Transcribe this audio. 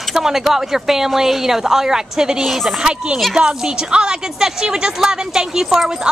Someone to go out with your family, you know, with all your activities and hiking and dog beach and all that good stuff she would just love and thank you for with